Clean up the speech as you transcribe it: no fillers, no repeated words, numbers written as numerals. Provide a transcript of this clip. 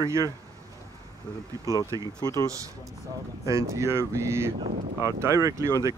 Here, people are taking photos, and here we are directly on the